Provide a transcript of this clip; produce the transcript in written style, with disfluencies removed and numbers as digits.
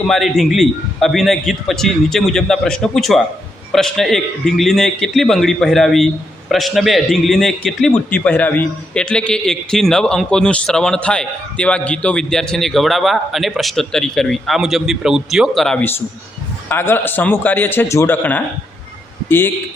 મારી ઢીંગલી અભિનય ગીત પછી નીચે મુજબના પ્રશ્નો પૂછવા. પ્રશ્ન 1, ઢીંગલીને કેટલી બંગડી પહેરાવી? પ્રશ્ન 2, ઢીંગલીને કેટલી બુટ્ટી પહેરાવી? એટલે કે 1થી 9 અંકોનું શ્રવણ થાય તેવા ગીતો વિદ્યાર્થીને ગવડાવવા અને પ્રશ્નોત્તરી કરવી. આ મુજબની પ્રવૃત્તિઓ કરાવીશું. આગળ સમૂહ કાર્ય છે જોડકણા. એક.